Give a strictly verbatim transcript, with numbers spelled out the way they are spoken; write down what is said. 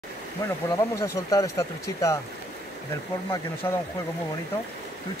Bueno, pues la vamos a soltar esta truchita del Portmán que nos ha dado un juego muy bonito. Trucha.